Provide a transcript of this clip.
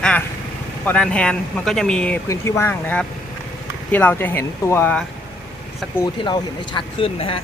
อ่ะพอดันแฮนด์มันก็จะมีพื้นที่ว่างนะครับ ที่เราจะเห็นตัวสกรูที่เราเห็นได้ชัดขึ้นนะฮะ